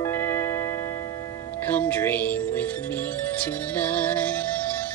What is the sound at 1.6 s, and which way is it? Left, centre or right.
Speech, centre.